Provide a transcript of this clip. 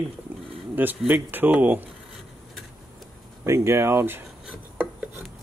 This big tool, big gouge.